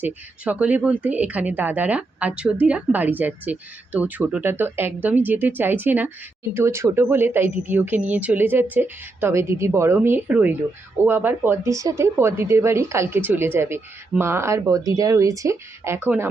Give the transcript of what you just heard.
সকলে বলতে এখানে দাদারা আর ছদ্দিরা বাড়ি যাচ্ছে। তো ছোটোটা তো একদমই যেতে চাইছে না, কিন্তু ও ছোটো বলে তাই দিদি ওকে নিয়ে চলে যাচ্ছে। তবে দিদি বড় মেয়ে রইল, ও আবার পদ্দির সাথে পদ্দিদের বাড়ি কালকে চলে যাবে। মা আর বদ্দিরা রয়েছে এখন।